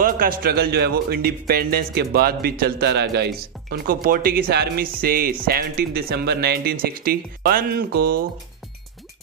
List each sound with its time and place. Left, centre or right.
0.0 s speech: right